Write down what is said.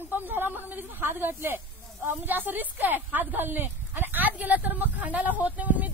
Confirm झाला म्हणून मी तिथे हात घातले. म्हणजे असं रिस्क आहे हात घालणे आणि आत गेलं तर मग खांडायला होत नाही म्हणून मी.